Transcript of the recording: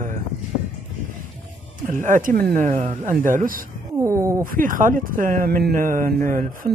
الآتي من الأندلس، وفيه خليط من الفن.